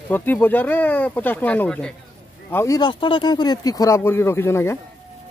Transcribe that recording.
ପ୍ରତି ବଜାରରେ 50 ଟଙ୍କା ନଉଛନ୍। ଆଉ ଇ ରାସ୍ତାଟା କାଁ କରି ଏତ୍କି ଖରାପ କରିକି ରଖିଛନ୍ ଆଜ୍ଞା?